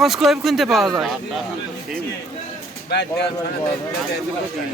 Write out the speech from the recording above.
মাছ কই কিনতে পাওয়া যায়?